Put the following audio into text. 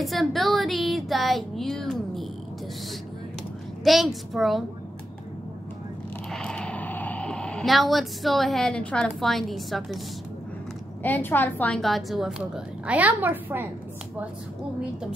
It's an ability that you need to see. Thanks, bro. Now let's go ahead and try to find these suckers. And try to find Godzilla for good. I have more friends, but we'll meet them.